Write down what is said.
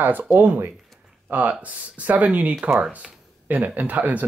Has only 7 unique cards in it in its